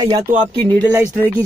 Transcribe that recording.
या तो आपकी नीडलाइज रहेगी।